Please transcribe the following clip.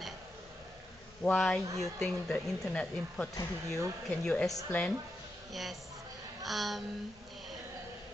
Why you think the internet important to you? Can you explain? Yes.